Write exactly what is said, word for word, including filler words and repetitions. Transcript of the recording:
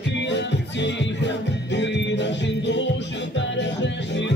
Ти нам втіха, ти наші душі бережеш.